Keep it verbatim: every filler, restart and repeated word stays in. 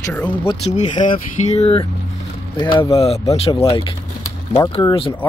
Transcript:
Oh, what do we have here? They have a bunch of like markers and